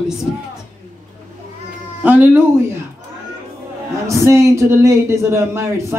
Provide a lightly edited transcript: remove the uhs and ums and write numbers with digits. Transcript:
Spirit. Hallelujah. I'm saying to the ladies that are married,